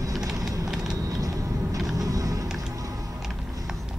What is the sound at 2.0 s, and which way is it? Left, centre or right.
Music, right.